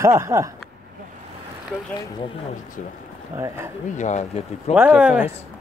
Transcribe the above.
Ils ont un peu envie de cela. Ouais. Oui, il y a des plantes qui apparaissent.